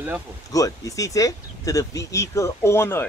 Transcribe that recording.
Level. Good. You see it say? To the vehicle owner.